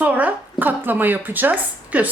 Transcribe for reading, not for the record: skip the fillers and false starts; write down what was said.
Sonra katlama yapacağız.